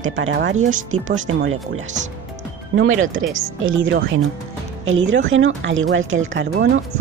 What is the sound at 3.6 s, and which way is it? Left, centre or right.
Speech, right.